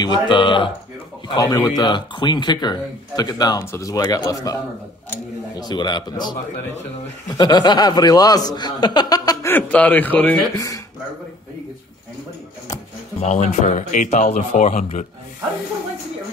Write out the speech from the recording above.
He called me with the queen kicker. Took it down. So this is what I got left now. We'll see what happens. But he lost. Tariq Khoury. I'm all in for 8,400.